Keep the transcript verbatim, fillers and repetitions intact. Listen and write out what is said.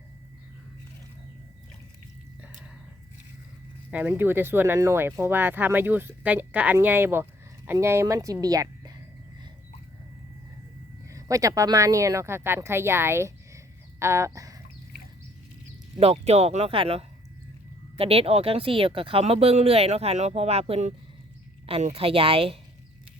ให้มันอยู่แต่ส่วนอันหน่อย เพราะว่าถ้ามาอยู่กับกับอันใหญ่บ่อันใหญ่มันสิเบียด ก็จะประมาณนี้เนาะค่ะ การขยาย เอ่อ ดอกจอกเนาะค่ะเนาะ กระเด็ดออกจังซี่ก็เขามาเบิ้งเรื่อยเนาะค่ะเนาะเพราะว่าเพิ่น อันขยาย